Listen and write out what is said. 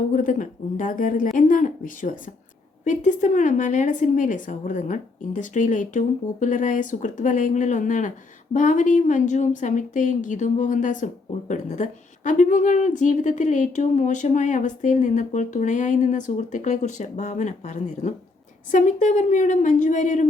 സൗഹൃദങ്ങൾ ഉണ്ടാകാറില്ല എന്നാണ് വിശ്വാസം. വ്യത്യസ്തമാണ് മലയാള സിനിമയിലെ സൗഹൃദങ്ങൾ. ഇൻഡസ്ട്രിയിലെ ഏറ്റവും പോപ്പുലറായ സുഹൃത്ത് വലയങ്ങളിൽ ഒന്നാണ് ഭാവനയും മഞ്ജുവും സംയുക്തയും ഗീതു മോഹൻദാസും ഉൾപ്പെടുന്നത്. അഭിമുഖങ്ങളിൽ ജീവിതത്തിൽ ഏറ്റവും മോശമായ അവസ്ഥയിൽ നിന്നപ്പോൾ തുണയായി നിന്ന സുഹൃത്തുക്കളെക്കുറിച്ച് ഭാവന പറഞ്ഞിരുന്നു. സംയുക്ത വർമ്മയോടും മഞ്ജു വാര്യരും.